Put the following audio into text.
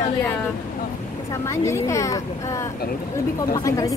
Iya. Kesamaan jadi kayak lebih kompak aja.